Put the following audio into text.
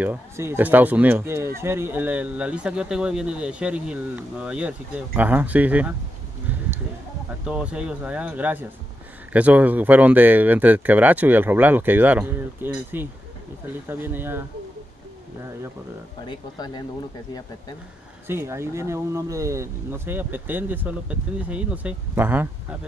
Sí, Estados Unidos. De Sherry, la lista que yo tengo viene de Sherry Hill, Nueva Jersey, creo. Ajá, sí, sí. Ajá. A todos ellos allá, gracias. Esos fueron de entre el Quebracho y el Roblar los que ayudaron. Sí, esa lista viene ya por... Parece que estás leyendo uno que decía Petén. Sí, ahí viene un nombre, no sé, Petén, solo Petén dice ahí, no sé. Ajá.